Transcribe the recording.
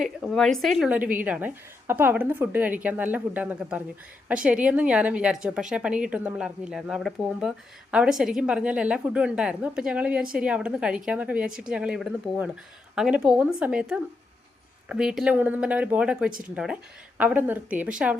വഴി സൈഡിലുള്ളൊരു വീടാണ്. അപ്പോൾ അവിടെ നിന്ന് ഫുഡ് കഴിക്കാം, നല്ല ഫുഡാന്നൊക്കെ പറഞ്ഞു. അത് ശരിയെന്ന് ഞാനും വിചാരിച്ചു. പക്ഷേ പണി കിട്ടുമെന്ന് നമ്മൾ അറിഞ്ഞില്ലായിരുന്നു. അവിടെ പോകുമ്പോൾ അവിടെ ശരിക്കും പറഞ്ഞാൽ എല്ലാ ഫുഡും ഉണ്ടായിരുന്നു. അപ്പോൾ ഞങ്ങൾ വിചാരിച്ചു ശരി അവിടെ നിന്ന് കഴിക്കാമെന്നൊക്കെ വിചാരിച്ചിട്ട് ഞങ്ങൾ ഇവിടെ നിന്ന് പോവാണ്. അങ്ങനെ പോകുന്ന സമയത്ത് വീട്ടിലെ ഊണെന്ന് പറഞ്ഞാൽ ഒരു ബോർഡൊക്കെ വെച്ചിട്ടുണ്ട് അവിടെ. അവിടെ നിർത്തി. പക്ഷേ അവിടെ